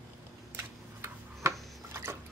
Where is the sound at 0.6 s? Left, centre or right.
Right.